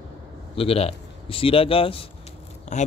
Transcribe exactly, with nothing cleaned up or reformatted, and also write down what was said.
Look at that. You see that, guys? I have